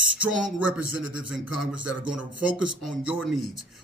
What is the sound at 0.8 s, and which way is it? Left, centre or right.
A man's voice, right.